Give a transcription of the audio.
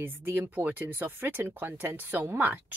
The importance of written content so much?